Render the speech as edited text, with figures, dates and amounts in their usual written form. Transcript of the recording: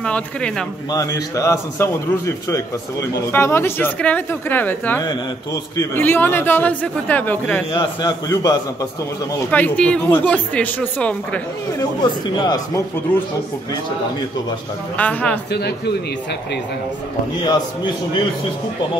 Otkri nam. Ma ništa, ja sam samo družljiv čovjek pa se volim malo Pa vodiš iz kreveta u krevet, a? Ne, to skriveno. Ili one dolaze kod tebe u krevet? Nije, ja sam jako ljubazan pa se to možda malo Pa i ti ugostiš u svom krevetu. Ne, ne ugostim ja, mogu podružiti, mogu popričati, ali nije to baš tako. Aha. Ugostio neko ili nisi, aj priznaj nam se. Pa nije, mi smo bili svi skupa malo.